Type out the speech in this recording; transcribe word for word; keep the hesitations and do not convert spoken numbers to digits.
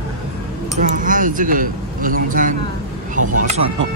哇，它的这个儿童餐好划算哦。